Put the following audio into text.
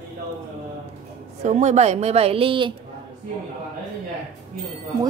Số 17, 17 ly. Mũi.